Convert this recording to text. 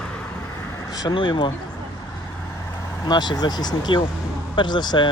Шануємо наших захисників, перш за все.